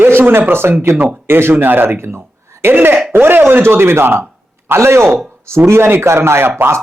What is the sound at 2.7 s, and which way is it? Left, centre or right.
A man's voice, right.